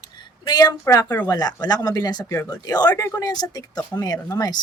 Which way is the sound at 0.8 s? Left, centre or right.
Left.